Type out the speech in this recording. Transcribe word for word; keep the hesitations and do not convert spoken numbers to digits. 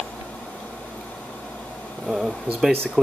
Uh, it's basically.